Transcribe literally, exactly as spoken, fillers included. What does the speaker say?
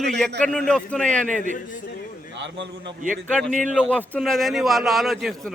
ఎక్కడి నుండి వస్తున్నాయి అనేది, ఎక్కడి నీళ్ళు వస్తున్నదని వాళ్ళు ఆలోచిస్తున్నారు.